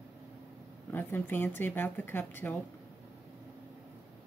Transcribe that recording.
Nothing fancy about the cup tilt.